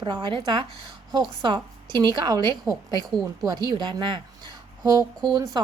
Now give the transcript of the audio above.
ร้อยนะจ๊ะ6 2ทีนี้ก็เอาเลข 6 ไปคูณตัวที่อยู่ด้านหน้า 6 คูณ